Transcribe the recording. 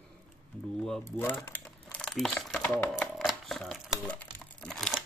Dua buah pistol, satu untuk.